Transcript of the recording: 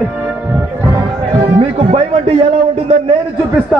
మీకు భయం అంటే ఎలా ఉంటుందో నేను చూపిస్తా.